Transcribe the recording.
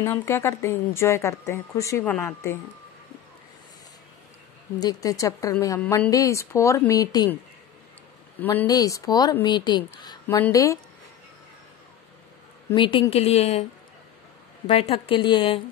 हम क्या करते हैं? एंजॉय करते हैं, खुशी मनाते हैं। देखते हैं चैप्टर में हम। Monday is for meeting. Monday is for meeting. Monday meeting के लिए है, बैठक के लिए है।